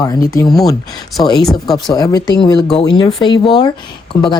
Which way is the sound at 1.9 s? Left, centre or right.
Centre.